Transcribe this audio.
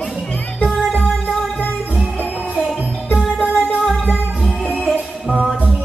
โดนโดนโดนใจพี่ โดนโดนโดนใจพี่หมอนี่